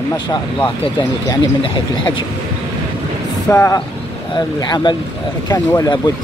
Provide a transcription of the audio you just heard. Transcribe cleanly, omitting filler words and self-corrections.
ما شاء الله كذلك يعني من ناحية الحجم، فالعمل كان ولا بد.